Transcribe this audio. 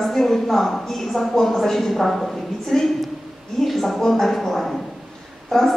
Транслирует нам и закон о защите прав потребителей, и закон о рекламе.